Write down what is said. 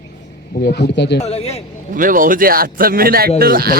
बघूया पुढचा चेंडू. मी भाऊचे आजचा मेन ॲक्टर.